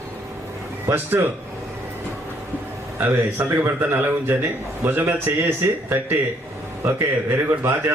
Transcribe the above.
First అవి సంతకం పెడతాను అలా ఉంచని భుజం మీద చేసి తట్టి, okay very good, బాగా.